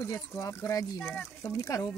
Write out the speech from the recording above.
Детскую обгородили, чтобы не коровы.